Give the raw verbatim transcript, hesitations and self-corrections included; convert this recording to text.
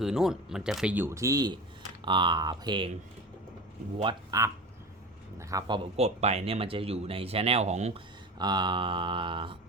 คือนู่นมันจะไปอยู่ที่อ่าเพลง What Up นะครับพอผมกดไปเนี่ยมันจะอยู่ใน channel ของอา